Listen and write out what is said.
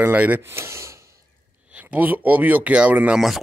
El aire, pues obvio que abre nada más.